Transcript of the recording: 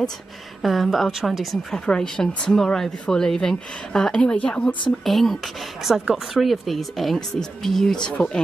But I'll try and do some preparation tomorrow before leaving. Anyway, yeah, I want some ink because I've got three of these inks, these beautiful